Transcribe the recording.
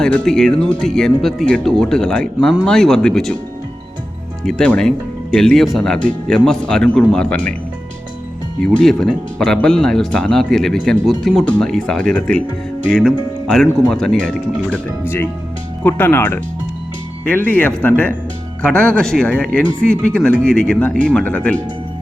788 വോട്ടുകളായി നന്നായി വർദ്ധിപ്പിച്ചു. ഇത്തവണയും LDF സ്ഥാനാർത്ഥി MS Arunkumar തന്നെ. UDFന് പ്രബലനായ ഒരു സ്ഥാനാർത്ഥിയെ ലഭിക്കാൻ ബുദ്ധിമുട്ടുന്ന ഈ സാഹചര്യത്തിൽ വീണ്ടും അരുൺകുമാർ തന്നെയായിരിക്കും ഇവിടുത്തെ വിജയി. കുട്ടനാട് LDF തന്റെ ഘടകകക്ഷിയായ NCPക്ക് നൽകിയിരിക്കുന്ന ഈ മണ്ഡലത്തിൽ